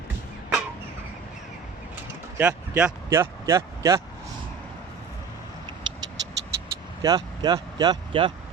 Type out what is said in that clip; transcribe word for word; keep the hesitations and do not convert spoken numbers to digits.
Gel, gel, gel, gel, gel. Gel, gel, gel, gel.